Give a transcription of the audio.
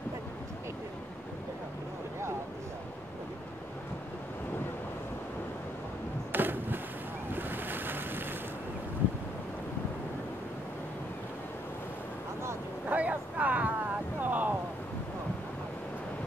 No, yeah, yeah. I'm not doing No, no.